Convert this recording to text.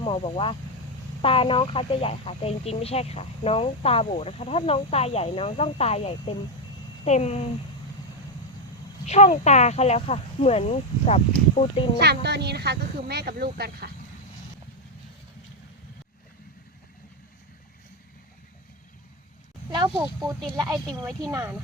หมอบอกว่า ตาน้องเขาจะใหญ่ค่ะ แต่จริงๆไม่ใช่ค่ะ น้องตาโบนะคะ ถ้าน้องตาใหญ่น้องต้องตาใหญ่เต็มเต็ม ช่องตาเขาแล้วค่ะ เหมือนกับปูตินนะคะ สามตัวนี้นะคะก็คือแม่กับลูกกันค่ะ แล้วผูกปูตินและไอติมไว้ที่นาน